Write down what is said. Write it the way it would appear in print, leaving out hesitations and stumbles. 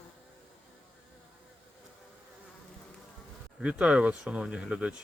Вітаю вас, шановні глядачі.